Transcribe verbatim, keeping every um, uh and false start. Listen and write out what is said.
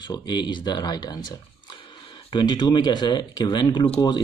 So A is the right answer. Twenty two में कैसा है कि when glucose.